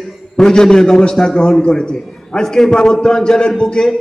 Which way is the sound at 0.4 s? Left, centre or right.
Centre.